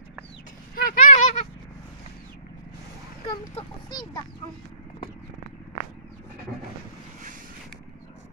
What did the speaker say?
Comme.